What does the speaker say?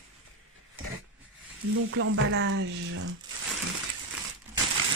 Donc l'emballage.